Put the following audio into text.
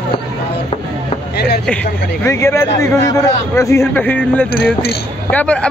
Energy खत्म करेगा। वे कह रहा है देखो इधर रसियन पे लेते नहीं होती क्या पर।